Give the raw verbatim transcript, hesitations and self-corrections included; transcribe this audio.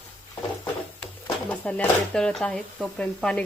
मसाले आपले तळत आहेत तोपर्यंत पाणी.